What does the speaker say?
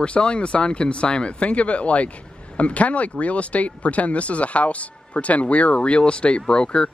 We're selling this on consignment. Think of it like, kind of like real estate. Pretend this is a house. Pretend we're a real estate broker.